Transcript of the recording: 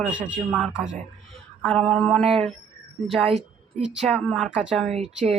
এসেছি মার কাছে। আর আমার মনের যা ইচ্ছা মার কাছে আমি চেয়ে।